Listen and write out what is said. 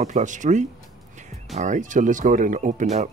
OnePlus 3. All right, so let's go ahead and open up.